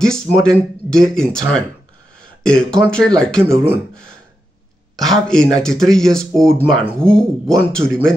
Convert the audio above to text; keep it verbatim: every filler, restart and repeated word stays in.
This modern day in time, a country like Cameroon have a ninety-three years old man who want to remain.